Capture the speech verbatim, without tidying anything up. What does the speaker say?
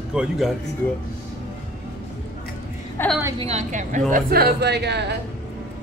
Go ahead, you got it. You good. I don't like being on camera. You don't like being That's why I was like, uh.